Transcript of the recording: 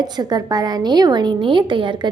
શક્કરપારાને વણીને તૈયાર કરી.